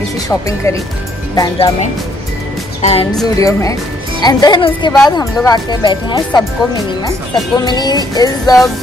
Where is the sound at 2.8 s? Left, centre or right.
Left.